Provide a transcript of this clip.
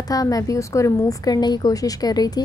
था, मैं भी उसको रिमूव करने की कोशिश कर रही थी।